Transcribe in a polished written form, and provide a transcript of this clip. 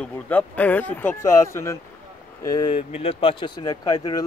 Burada. Evet. Şu top sahasının millet bahçesine kaydırılarak.